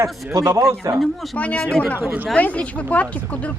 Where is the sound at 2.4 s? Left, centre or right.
Left.